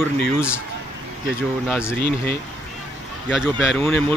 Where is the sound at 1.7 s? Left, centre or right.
Centre.